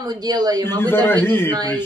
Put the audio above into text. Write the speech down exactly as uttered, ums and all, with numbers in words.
И Делаем, а вы даже не недорогие. Знаете.